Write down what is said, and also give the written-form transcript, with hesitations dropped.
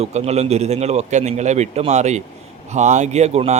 ദുഃഖങ്ങളും ദുരിതങ്ങളും ഒക്കെ നിങ്ങളെ വിട്ടുമാറി ഭാഗ്യഗുണ.